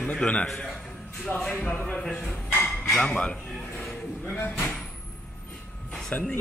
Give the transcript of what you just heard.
Döner. Güzel mi bari? Sen ne?